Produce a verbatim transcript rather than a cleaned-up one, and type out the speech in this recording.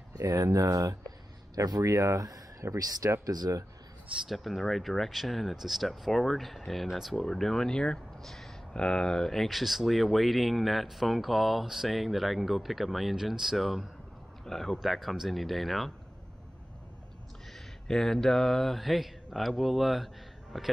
And uh, every, uh, every step is a step in the right direction. It's a step forward, and that's what we're doing here. Uh, anxiously awaiting that phone call saying that I can go pick up my engine, so I hope that comes any day now. And uh, hey, I will uh, I'll catch